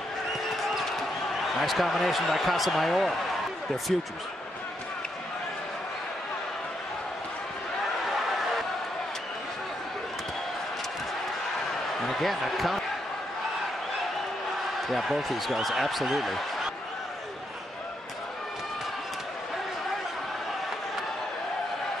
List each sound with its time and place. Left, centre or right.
1.6 s speech: centre
12.1 s speech: centre
14.9 s speech: centre